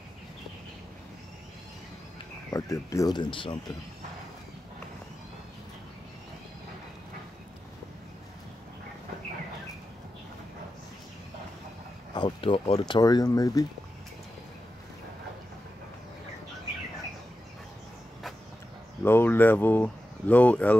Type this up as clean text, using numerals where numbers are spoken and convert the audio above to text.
Like they're building something. Outdoor auditorium, maybe? Low level, low